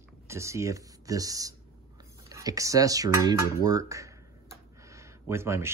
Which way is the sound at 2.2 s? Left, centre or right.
Centre.